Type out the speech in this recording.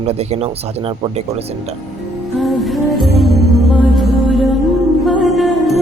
তোমরা দেখে নাও সাজানোর পর ডেকোরেশনটা।